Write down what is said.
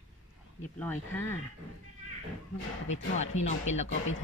เรียบร้อยค่ะ เอาไปทอดพี่น้อง เป็นแล้วก็เอาไปท